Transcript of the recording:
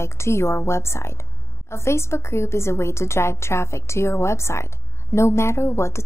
To your website. A Facebook group is a way to drive traffic to your website, no matter what the